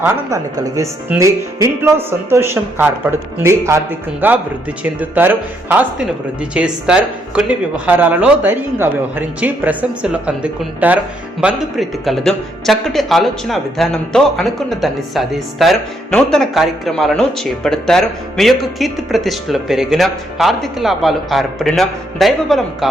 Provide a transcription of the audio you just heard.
ఆనందాన్ని కలిగిస్తుంది. ఇంట్లో సంతోషం ఏర్పడుతుంది. ఆర్థికంగా వృద్ధి చెందుతారు. ఆస్తిని వృద్ధి చేస్తారు. కొన్ని వ్యవహారాలలో ధైర్యంగా వ్యవహరించి ప్రశంసలు అందుకుంటారు. బంధుప్రీతి కలదు. చక్కటి ఆలోచన విధానంతో అనుకున్న దాన్ని సాధిస్తారు. నూతన కార్యక్రమాలను చేపడతారు. మీ యొక్క కీర్తి ప్రతిష్టలు పెరిగిన ఆర్థిక లాభాలు ఏర్పడిన దైవబలం.